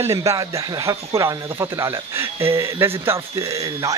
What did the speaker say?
نتكلم بعد إحنا الحلقة كلها عن إضافات الأعلاف. لازم تعرف.